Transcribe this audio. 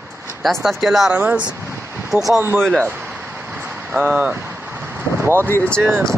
Dastavkalarimiz Qo'qon bo'ylab, vodiy ichi.